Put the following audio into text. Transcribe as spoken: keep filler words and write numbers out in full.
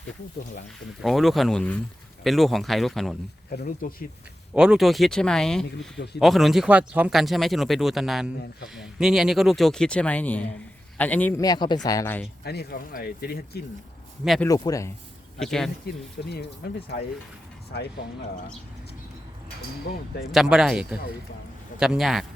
ตัวผู้ตัวข้างหลังตัวนี้ โอ้ลูกขนุน เป็นลูกของใครลูกขนุน ขนุนลูกโจคิด โอ้ลูกโจคิดใช่ไหม นี่คือลูกโจคิด โอ้ขนุนที่คลอดพร้อมกันใช่ไหมที่หนูไปดูตอนนั้น แมนครับแมน นี่นี่อันนี้ก็ลูกโจคิดใช่ไหมนี่ แมน อันอันนี้แม่เขาเป็นสายอะไร อันนี้ของไอ้เจอรี่ฮัตกิน แม่เป็นลูกผู้ใดพี่แกน เจอรี่ฮัตกินตัวนี้มันเป็นสายสายของเอ่อผมบ่ใจ จำบ่ได้ เข้าหรือเปล่า จำยาก